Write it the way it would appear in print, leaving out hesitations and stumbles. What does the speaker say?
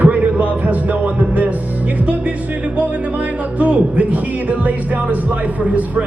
Greater love has no one than this, Ніхто більшої любові не має на ту, than he that lays down his life for his friends.